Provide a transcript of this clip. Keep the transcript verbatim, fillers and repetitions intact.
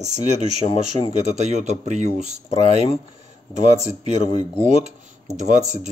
Следующая машинка — это Toyota Prius Prime, двадцать первый год, двадцать.